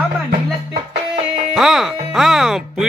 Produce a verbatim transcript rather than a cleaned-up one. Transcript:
நிலத்துக்கு. ஆ ஆ.